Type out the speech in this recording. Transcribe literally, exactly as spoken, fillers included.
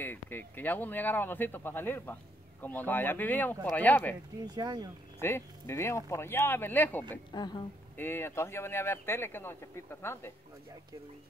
Que, que ya uno ya agarraba valorcito para salir, va. Como, como allá vivíamos por allá, ve. quince años. Sí, vivíamos por allá, ve, lejos, ve. Ajá. Y entonces yo venía a ver tele que no, Chepito Hernández. No, ya quiero ir.